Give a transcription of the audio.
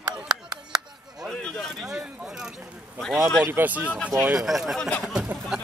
On prend un bord du passis, enfoiré.